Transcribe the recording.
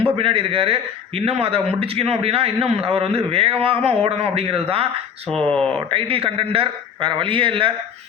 பின்னாடி இருக்கார். இன்னும் அதை முடிச்சுக்கணும் அப்படின்னா இன்னும் அவர் வந்து வேகமாக ஓடணும் அப்படிங்கிறது தான். So title contender, வேறு வழியே இல்லை.